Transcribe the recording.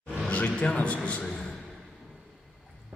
Життя навскоси.